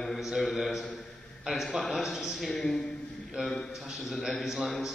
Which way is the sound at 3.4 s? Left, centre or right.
Right.